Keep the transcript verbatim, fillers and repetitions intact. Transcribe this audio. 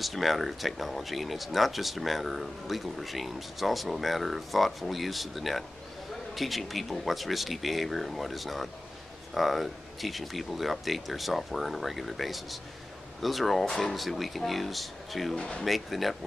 A matter of technology, and it's not just a matter of legal regimes, it's also a matter of thoughtful use of the net, teaching people what's risky behavior and what is not, uh, teaching people to update their software on a regular basis. Those are all things that we can use to make the network.